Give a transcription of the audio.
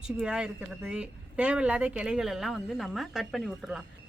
பூச்சியாக இருக்கிறது, தேவையில்லாத கிளைகள் எல்லாம் வந்து நம்ம கட் பண்ணி விட்டுறலாம்.